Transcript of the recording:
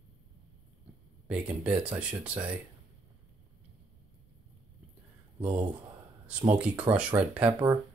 Bacon bits, I should say. A little smoky crushed red pepper.